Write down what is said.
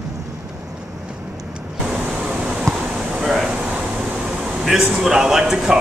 Alright. This is what I like to call.